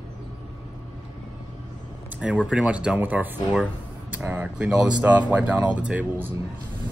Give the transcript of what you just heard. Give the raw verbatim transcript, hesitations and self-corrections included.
And we're pretty much done with our floor. Uh, cleaned all the stuff, wiped down all the tables, and